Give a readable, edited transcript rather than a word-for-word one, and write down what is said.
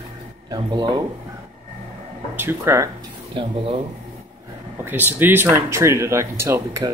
Down below, too cracked down below. Okay, so these weren't treated, I can tell because